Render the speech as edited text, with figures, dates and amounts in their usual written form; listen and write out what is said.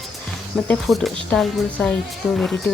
ಮತ್ತು ಫುಡ್ ಸ್ಟಾಲ್ಗಳು ಸಹ ಇತ್ತು, ವೆರೈಟಿ.